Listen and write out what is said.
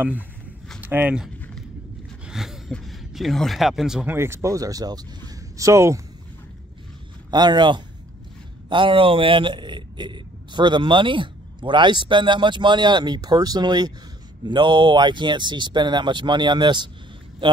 And you know what happens when we expose ourselves. So I don't know. I don't know, man. For the money, would I spend that much money on it? Me personally, no, I can't see spending that much money on this.